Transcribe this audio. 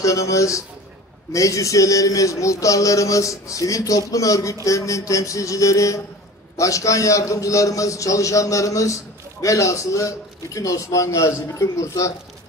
Başkanımız, meclis üyelerimiz, muhtarlarımız, sivil toplum örgütlerinin temsilcileri, başkan yardımcılarımız, çalışanlarımız, velhasılı bütün Osmangazi, bütün Bursa.